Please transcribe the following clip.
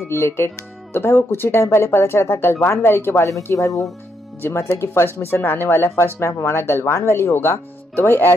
Related. तो भाई वो कुछ ही टाइम पहले पता चला था गलवान वैली के बारे में कि भाई वो मतलब कि फर्स्ट मिशन में आने वाला है, फर्स्ट मैप हमारा गलवान वैली होगा। तो भाई।